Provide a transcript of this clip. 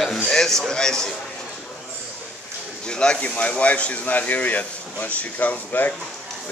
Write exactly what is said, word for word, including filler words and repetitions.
It's spicy. You're lucky my wife, she's not here yet. When she comes back,